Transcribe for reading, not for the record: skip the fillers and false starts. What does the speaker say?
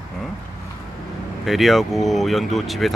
응? 베리하고 연두 집에.